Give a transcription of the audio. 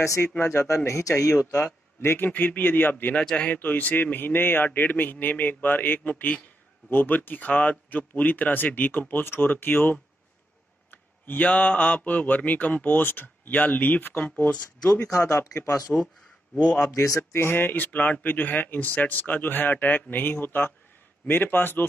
वैसे इतना ज़्यादा नहीं चाहिए होता, लेकिन फिर भी यदि आप देना चाहें तो इसे महीने या 1.5 महीने में एक बार एक मुट्ठी गोबर की खाद जो पूरी तरह से डीकम्पोस्ट हो रखी हो, या आप वर्मी कंपोस्ट या लीफ कंपोस्ट, जो भी खाद आपके पास हो वो आप दे सकते हैं। इस प्लांट पे जो है इंसेक्ट्स का जो है अटैक नहीं होता। मेरे पास दोस्तों।